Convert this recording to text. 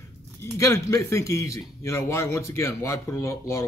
You got to think easy. You know, why, once again, why put a lot of